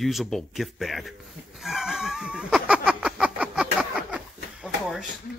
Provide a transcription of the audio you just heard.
Usable gift bag. Of course.